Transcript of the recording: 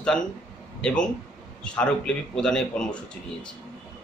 এবং স্মারকলিপি প্রদানের কর্মসূচি নিয়েছে।